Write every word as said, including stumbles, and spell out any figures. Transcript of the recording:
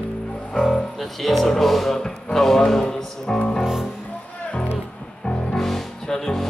那铁手肉的，到我的手，全。